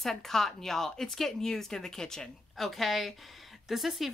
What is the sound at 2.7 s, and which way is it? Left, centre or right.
Speech, centre.